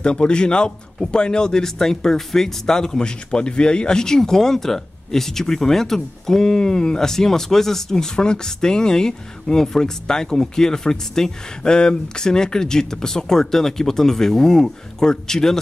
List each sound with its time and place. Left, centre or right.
0.0 s a man's voice: left